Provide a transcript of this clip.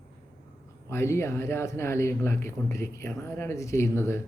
വലിയ ആരാധനാലയങ്ങളാക്കിക്കൊണ്ടിരിക്കുകയാണ്. ആരാണിത് ചെയ്യുന്നത്?